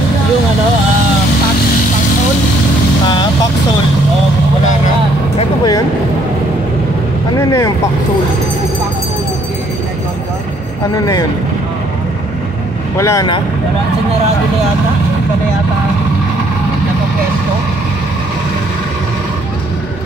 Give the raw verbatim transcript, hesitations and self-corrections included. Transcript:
Yung ano, ah, uh, Paxol. Ah, Paxol. Oh, wala na. Ito ba yun? Ano na yung Paxol? Paxol kay John John. Ano na yun? Wala na? Wala, sinarado na yata. Iba na yata ang nakapwesto.